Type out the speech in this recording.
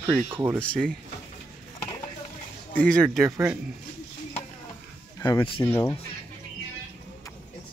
Pretty cool to see. These are different. Haven't seen those.